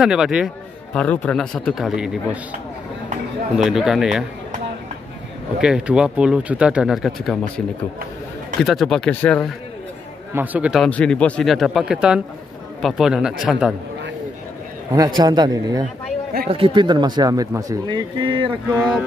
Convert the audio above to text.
Ya Pak De, baru beranak satu kali ini, Bos. Untuk indukannya ya. Oke, 20 juta dan harga juga masih nego. Kita coba geser masuk ke dalam sini, Bos. Ini ada paketan babon anak jantan. Anak jantan ini ya. Regi pinten, Mas Amit masih? Niki rego.